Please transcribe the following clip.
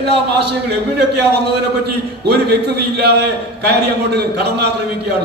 എല്ലാ ആശയങ്ങളും എങ്ങനെയൊക്കെയാ വന്നതിനെ പറ്റി ഒരു വ്യക്തതയില്ലാതെ കയറി അങ്ങോട്ട് കടന്നാക്രമിക്കുകയാണ്.